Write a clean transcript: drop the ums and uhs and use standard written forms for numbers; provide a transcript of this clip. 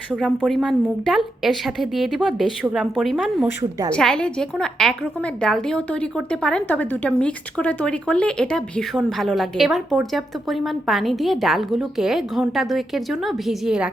100 গ্রাম পরিমাণ মুগ ডাল, এর সাথে দিয়ে দিব 150 গ্রাম পরিমাণ মসুর ডাল। চাইলে যে কোনো এক রকমের ডাল দিয়েও তৈরি করতে পারেন, তবে দুটো মিক্সড করে তৈরি করলে এটা ভীষণ ভালো লাগে। এবার পর্যাপ্ত পরিমাণ পানি দিয়ে ডালগুলোকে ঘন্টা দুয়েকের জন্য ভিজিয়ে রাখতে।